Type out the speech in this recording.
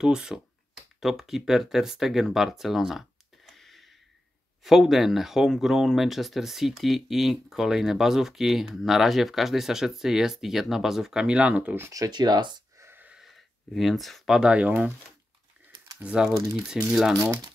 Top Keeper Ter Stegen Barcelona. Foden, Homegrown Manchester City i kolejne bazówki. Na razie w każdej saszetce jest jedna bazówka Milanu. To już trzeci raz. Więc wpadają zawodnicy Milanu.